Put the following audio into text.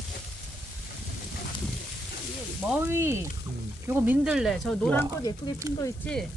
머위. 요거 민들레. 저 노란 꽃 예쁘게 핀 거 있지?